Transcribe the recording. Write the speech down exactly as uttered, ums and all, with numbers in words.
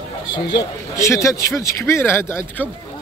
شفت هاد الشفنج كبيرة هاد عندكم.